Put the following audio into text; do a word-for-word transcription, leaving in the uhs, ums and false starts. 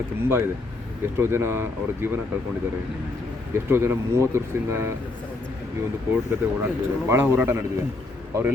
ತುಂಬ ಇದೆ. ಎಷ್ಟೋ ಜನ ಅವರ ಜೀವನ ಕಳ್ಕೊಂಡಿದ್ದಾರೆ. ಎಷ್ಟೋ ಜನ ಮೂವತ್ತು ವರ್ಷದಿಂದ ಈ ಒಂದು ಕೋರ್ಟ್ ಜೊತೆ ಓಡಾಡ್ತಿದ್ದಾರೆ. ಭಾಳ ಹೋರಾಟ ನಡೆದಿದೆ. ಅವರೆಲ್ಲ.